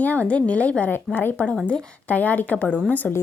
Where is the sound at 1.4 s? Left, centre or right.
Centre.